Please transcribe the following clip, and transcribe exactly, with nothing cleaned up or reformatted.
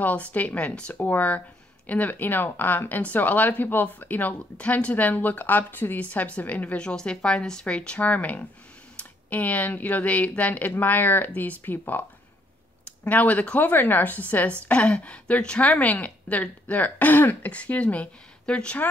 Statements or in the, you know, um, and so a lot of people, you know, tend to then look up to these types of individuals. They find this very charming, and, you know, they then admire these people. Now with a covert narcissist, they're charming, they're, they're, excuse me, they're charming.